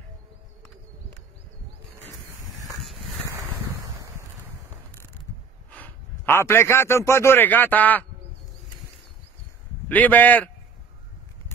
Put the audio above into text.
A plecat în pădure, gata! Liber!